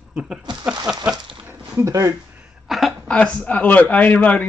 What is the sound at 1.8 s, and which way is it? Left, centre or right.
Speech, right.